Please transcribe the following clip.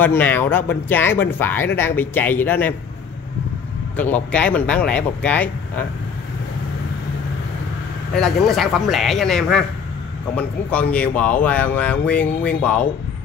Bên nào đó, bên trái bên phải nó đang bị chày gì đó anh em. Cần một cái mình bán lẻ một cái đó. Đây là những cái sản phẩm lẻ nha anh em ha. Còn mình cũng còn nhiều bộ nguyên bộ.